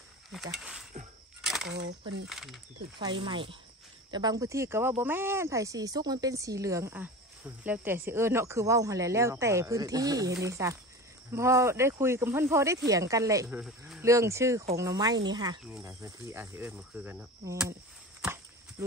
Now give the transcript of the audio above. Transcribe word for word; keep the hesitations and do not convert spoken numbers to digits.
นี่จ้ะ โอ้เพิ่น ถึกไฟใหม่ แต่บางพื้นที่ก็ว่าบ่แม่นไผ่สีสุกมันเป็นสีเหลืองอะ แล้วแต่สิเอิญเนาะคือเว่าหั่นแหละแล้วแต่พื้นที่นี่ซะ พอได้คุยกันเพิ่นพอได้เถียงกันเลย เรื่องชื่อของหน่อไม้นี่ค่ะ มีหลายพื้นที่อาจจะเอิ้นมาคือกันเนาะ แม่น